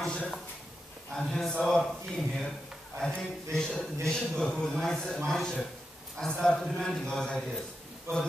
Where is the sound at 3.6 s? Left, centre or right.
Centre.